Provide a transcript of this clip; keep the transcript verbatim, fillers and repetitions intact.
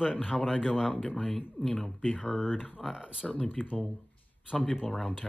And how would I go out and get my, you know, be heard? Uh, certainly people, some people around town.